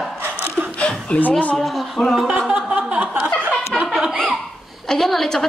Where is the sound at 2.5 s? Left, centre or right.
Centre.